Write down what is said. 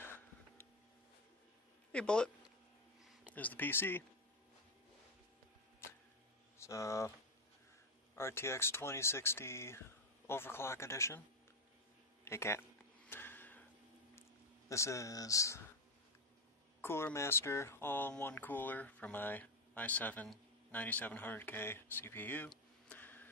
Hey Bullet, here's the PC. It's RTX 2060 Overclock Edition. Hey cat. This is Cooler Master all-in-one cooler for my i7 9700K CPU.